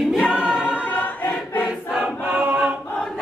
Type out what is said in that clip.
Kimia.